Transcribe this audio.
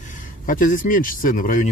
Хотя здесь меньше цены, в районе.